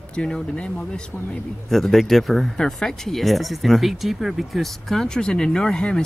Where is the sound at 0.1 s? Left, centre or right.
Centre.